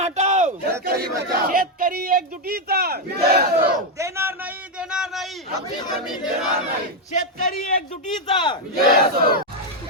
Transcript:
हटाव, शेतकरी एकजुटीचा. देणार नाही, देणार नाही. शेतकरी एकजुटीचा.